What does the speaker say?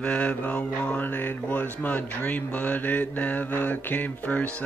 Ever wanted was my dream, but it never came first.